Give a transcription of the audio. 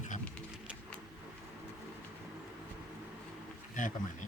ครับ ได้ประมาณนี้